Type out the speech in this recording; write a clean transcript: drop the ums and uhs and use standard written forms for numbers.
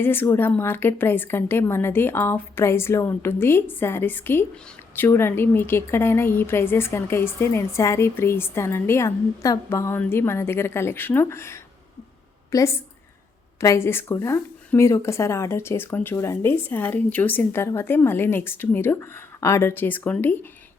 Prices కూడా market price కంటే మనది హాఫ్ ప్రైస్లో ఉంటుంది శారీస్కి. చూడండి, మీకు ఎక్కడైనా ఈ ప్రైజెస్ కనుక ఇస్తే నేను శారీ ఫ్రీ ఇస్తానండి. అంత బాగుంది మన దగ్గర collection plus prices కూడా. మీరు ఒకసారి ఆర్డర్ చేసుకొని చూడండి. శారీని చూసిన తర్వాతే మళ్ళీ నెక్స్ట్ మీరు ఆర్డర్ చేసుకోండి.